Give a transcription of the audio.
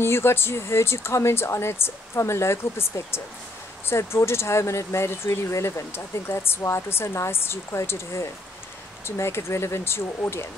You got her to comment on it from a local perspective. So it brought it home and it made it really relevant. I think that's why it was so nice that you quoted her, to make it relevant to your audience.